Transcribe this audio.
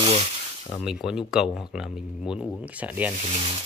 Mình có nhu cầu hoặc là mình muốn uống cái xạ đen thì mình.